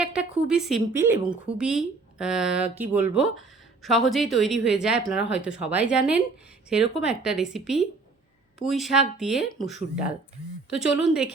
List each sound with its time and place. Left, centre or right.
0.0 s a woman's voice: centre
9.4 s speech: left
10.7 s a woman's voice: centre